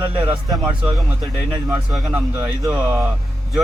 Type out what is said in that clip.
ರಸ್ತೆ ಮಾಡಿಸುವಾಗ ಮತ್ತು ಡ್ರೈನೇಜ್ ಮಾಡಿಸುವಾಗ ನಮ್ಮದು ಇದು.